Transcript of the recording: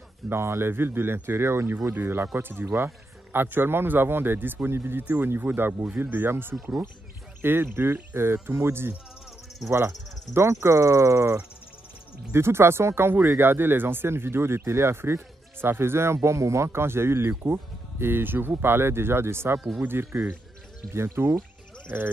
Dans les villes de l'intérieur au niveau de la Côte d'Ivoire. Actuellement, nous avons des disponibilités au niveau d'Agboville, de Yamoussoukro et de Toumodi. Voilà. Donc, de toute façon, quand vous regardez les anciennes vidéos de Télé Afrique, ça faisait un bon moment quand j'ai eu l'écho et je vous parlais déjà de ça pour vous dire que bientôt,